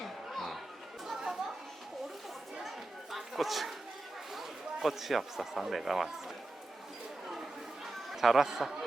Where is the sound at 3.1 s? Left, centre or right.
Centre.